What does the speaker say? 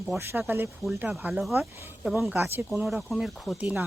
বর্ষাকালে ফুলটা ভালো হয় এবং গাছে কোনো রকমের ক্ষতি না।